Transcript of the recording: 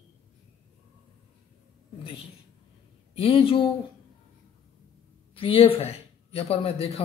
देखिए ये जो पीएफ है, यहाँ पर मैं देखा।